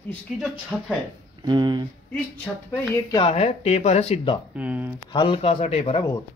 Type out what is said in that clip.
इसकी जो छत है, इस छत पे ये क्या है, टेपर है सीधा, हल्का सा टेपर है बहुत।